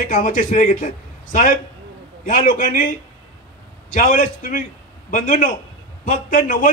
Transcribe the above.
कामाचे श्रेय घेतले. साहेब, ह्या लोकांनी ज्यावेळेस तुम्ही बंधूंनो फक्त 90.